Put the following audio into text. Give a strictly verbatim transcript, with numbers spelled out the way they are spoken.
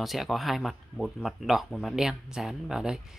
Nó sẽ có hai mặt, một mặt đỏ, một mặt đen dán vào đây.